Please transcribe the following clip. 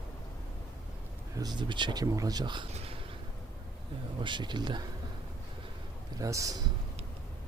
Hızlı bir çekim olacak. O şekilde biraz.